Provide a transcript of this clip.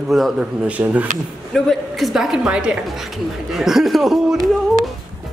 Without their permission. No, but because back in my day, I'm back in my day. Oh no!